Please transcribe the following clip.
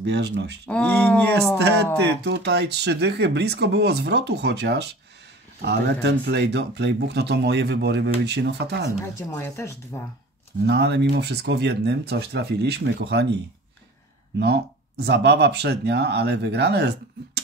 Zbieżność. I niestety tutaj trzy dychy, blisko było zwrotu chociaż, ale ten playbook, no to moje wybory były dzisiaj no fatalne. Słuchajcie, moje też dwa. No ale mimo wszystko w jednym coś trafiliśmy, kochani. No, zabawa przednia, ale wygrane.